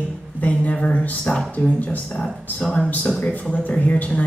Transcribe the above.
They never stop doing just that. So I'm so grateful that they're here tonight.